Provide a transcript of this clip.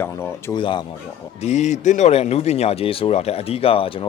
အောင်တော့ကြိုးစားရမှာပေါ့။ဒီသင့်တော်တဲ့အနုပညာကြေးဆိုတာထက်အဓိကကကျွန်တော်